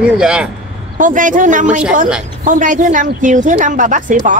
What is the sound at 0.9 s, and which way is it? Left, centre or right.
Speech, right.